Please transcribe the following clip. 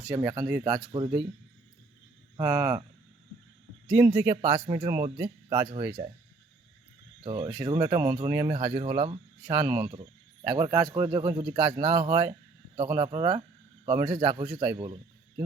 আমি এখান থেকে কাজ করে দিই। হ্যাঁ, 3 থেকে 5 মিনিটের মধ্যে কাজ হয়ে যায়। তো সেরকম একটা মন্ত্র নিয়ে আমি হাজির হলাম, শান মন্ত্র। একবার কাজ করে দেখুন, যদি কাজ না হয় তখন আপনারা কমেন্টসে যা খুশি তাই বলুন। কিন্তু।